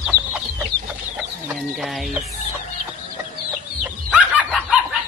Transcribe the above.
Ayan guys.